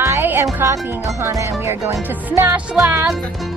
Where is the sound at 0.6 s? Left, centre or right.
Right.